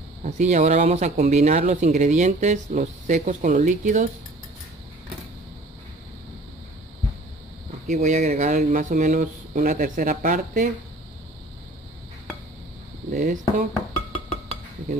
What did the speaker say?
Así, y ahora vamos a combinar los ingredientes, los secos con los líquidos. Aquí voy a agregar más o menos una tercera parte de esto.